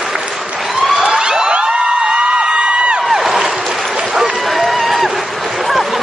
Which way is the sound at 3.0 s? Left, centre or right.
Centre.